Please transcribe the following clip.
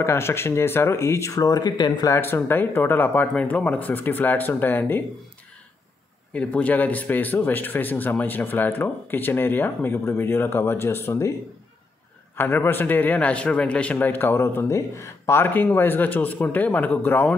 Construction చేశారు. Each ఫ్లోర్కి 10 flats ఉంటాయి. టోటల్ అపార్ట్మెంట్లో మనకు 50 ఫ్లాట్స్ ఉంటాయండి. ఇది పూజాగది space, west facing సంబంధించిన ఫ్లాట్లో. కిచెన్ ఏరియా మీకు ఇప్పుడు వీడియోలో కవర్ చేస్తుంది. 100% area natural ventilation light cover అవుతుంది. పార్కింగ్ వైజ్గా చూసుకుంటే మనకు గ్రౌండ్.